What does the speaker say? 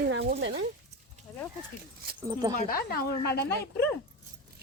ನಾವು ಹೋಗ್ಲೇನ? ನಾವು ಮಾಡೋಣ ಇಬ್ರು.